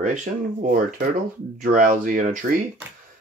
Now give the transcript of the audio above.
Wartortle, Drowzee in a tree.